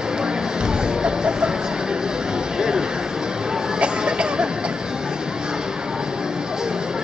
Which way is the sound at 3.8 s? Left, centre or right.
Right.